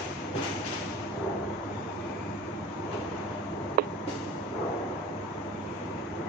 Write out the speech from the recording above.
(no speech)